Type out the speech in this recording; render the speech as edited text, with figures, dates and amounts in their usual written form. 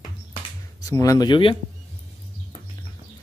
Simulando lluvia.